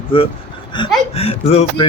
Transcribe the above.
So.